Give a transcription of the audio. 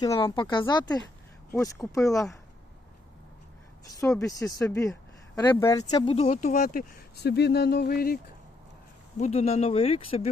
Хотіла вам показати. Ось купила в Собісі собі реберця, буду готувати собі на Новий рік. Буду на Новий рік собі.